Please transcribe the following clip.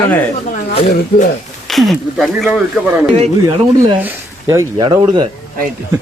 தண்ணி இல்லாம விற்க போறாங்க. இடம் விடல. இடம் விடுங்க.